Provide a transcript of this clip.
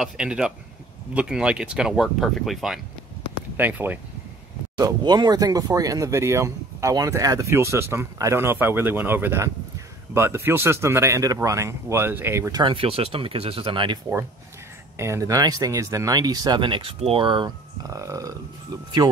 Ended up looking like it's going to work perfectly fine, thankfully. So one more thing before I end the video, I wanted to add the fuel system. I don't know if I really went over that, but the fuel system that I ended up running was a return fuel system because this is a 94. And the nice thing is the 97 Explorer fuel